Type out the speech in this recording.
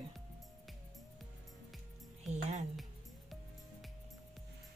Ayan.